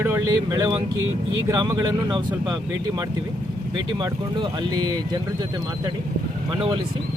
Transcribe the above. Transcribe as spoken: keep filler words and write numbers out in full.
ಹಳ್ಳಿ, ಮೆಳವಂಕಿ ಈ ಗ್ರಾಮಗಳನ್ನು ನಾವು ಸ್ವಲ್ಪ ಭೇಟಿ ಮಾಡ್ತೀವಿ. ಭೇಟಿ ಮಾಡಿಕೊಂಡು ಅಲ್ಲಿ ಜನರ ಜೊತೆ ಮಾತಾಡಿ ಮನವೊಲಿಸಿ.